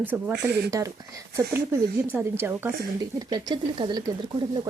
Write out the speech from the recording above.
శుభవార్తలు వింటారు. శత్రువులపై విజయం సాధించే అవకాశం ఉంది. మీరు ప్రత్యర్థుల కథలకు ఎదుర్కోవడంలో.